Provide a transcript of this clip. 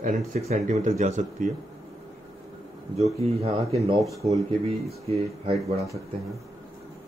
And 6 centimetre तक जा सकती है, जो कि यहाँ के नॉब्स खोल के भी इसके हाइट बढ़ा सकते हैं।